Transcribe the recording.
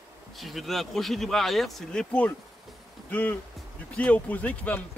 Si je vais donner un crochet du bras arrière, c'est l'épaule du pied opposé qui va me